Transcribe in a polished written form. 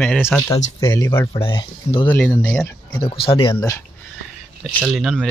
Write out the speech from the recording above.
मेरे साथ आज पहली बार पड़ा है। दो दो लिनन है यार, ये तो घुसा दिया अंदर। तो ऐसा लिनन मेरे।